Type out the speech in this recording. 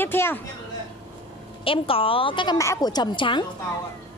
Tiếp theo em có các cái mã của trầm trắng.